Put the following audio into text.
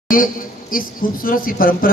इस खूबसूरत सी परंपरा।